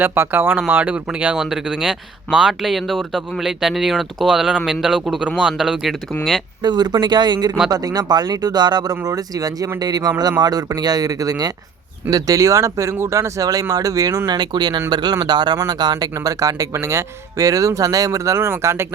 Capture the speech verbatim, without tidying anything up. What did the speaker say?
பக்காவான மாடு விற்பனைக்காக வந்திருக்குதுங்க. மாட்டில் எந்த ஒரு தப்பும் இல்லை. தண்ணி தீவனத்துக்கோ அதெல்லாம் நம்ம எந்த அளவுக்கு கொடுக்குறோமோ அந்த அளவுக்கு எடுத்துக்குங்க. விற்பனைக்காக எங்கே இருக்குன்னு பார்த்தீங்கன்னா Palani to Dharapuram road Sri Vanjiamman dairy ஃபார்மில் தான் மாடு விற்பனைக்காக இருக்குதுங்க. இந்த தெளிவான பெருங்கூட்டான செவலை மாடு வேணும்னு நினைக்கக்கூடிய நண்பர்கள் நம்ம தாராளமாக நான் கான்டாக்ட் நம்பரை கான்டாக்ட் பண்ணுங்கள். வேறு எதுவும் சந்தேகம் இருந்தாலும் நம்ம கான்டாக்ட்.